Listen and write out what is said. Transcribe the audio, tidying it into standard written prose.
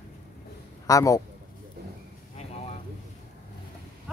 2-1.